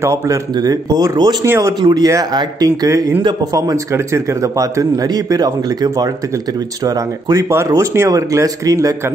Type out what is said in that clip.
டாப்ல இருந்தது. இப்போ ரோஷினி அவர்களுடைய ஆக்டிங்க்கு இந்த பெர்ஃபார்மன்ஸ் கிடைச்சிருக்கிறத பார்த்து நிறைய பேர் அவங்களுக்கு வாழ்த்துக்கள் தெரிவிச்சிட்டு வராங்க. குறிப்பா ரோஷினி அவர்களை ஸ்கிரீன்ல